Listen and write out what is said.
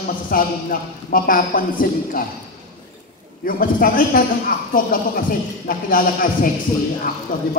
Masasabi na mapapansin ka? Yung masasabi, ay talagang actor ka to kasi nakilala ka sexy actor, di ba?